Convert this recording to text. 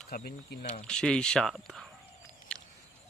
খাবেন কি না? সেই স্বাদ।